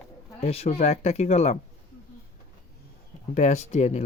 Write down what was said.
এর সোজা একটা কি করলাম, ব্যাস দিয়ে নিলাম।